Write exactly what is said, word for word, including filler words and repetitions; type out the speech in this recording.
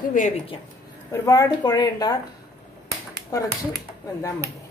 വേവിക്കാം. ഒരുപാട് കുഴയണ്ട, കുറച്ച് വെന്താൽ മതി.